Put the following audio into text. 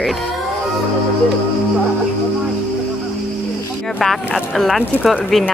We're back at All'Antico.